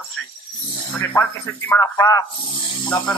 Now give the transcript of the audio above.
Perché qualche settimana fa una persona